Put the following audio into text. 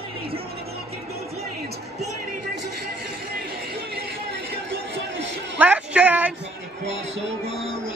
Last chance. Crossover.